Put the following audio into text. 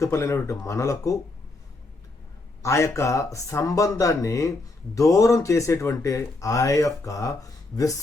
పరులైనటువంటి మనలకు ఆ యొక్క సంబంధాన్ని దూరం చేసేటువంటి ఆ యొక్క.